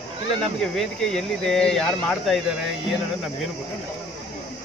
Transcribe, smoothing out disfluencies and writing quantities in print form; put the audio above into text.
ಇಲ್ಲ, ನಮಗೆ ವೇದಿಕೆ ಎಲ್ಲಿದೆ, ಯಾರು ಮಾಡ್ತಾ ಇದ್ದಾರೆ, ಏನನ್ನೋದು ನಮಗೇನು ಗೊತ್ತಿಲ್ಲ.